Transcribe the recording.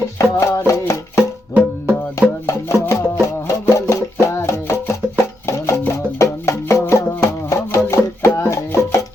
স্বরে, ধন্য ধন্য বলি তারে, ধন্য ধন্য বলি তারে।